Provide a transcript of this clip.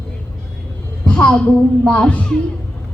ফাগুন মাসে।